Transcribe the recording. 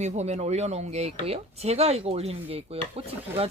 보면 올려놓은 게 있고요. 제가 이거 올리는 게 있고요. 꽃이 두 가지.